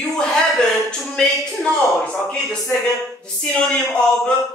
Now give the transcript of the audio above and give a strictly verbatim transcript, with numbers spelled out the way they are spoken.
You haven't to make noise. Okay, the second, the synonym of.